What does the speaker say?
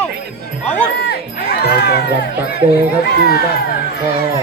ได้รางวัลตักโบครับที่บ้านนาคอ